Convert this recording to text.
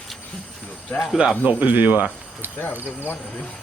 คือลาบนกอีหลีว่ะ แซ่บจะม้วน